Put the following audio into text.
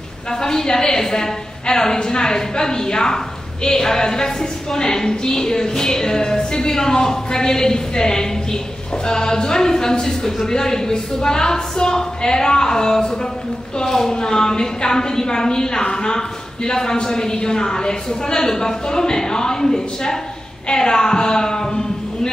La famiglia Rese era originaria di Pavia e aveva diversi esponenti che seguirono carriere differenti. Giovanni Francesco, il proprietario di questo palazzo, era soprattutto un mercante di panni in lana nella Francia meridionale. Suo fratello Bartolomeo invece era un